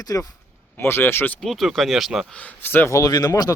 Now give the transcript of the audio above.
Може, я щось плутаю, звісно. Все в голові не можна.